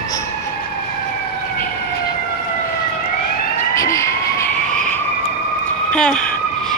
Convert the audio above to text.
ها.